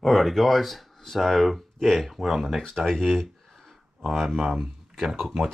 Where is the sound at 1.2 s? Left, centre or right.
Centre.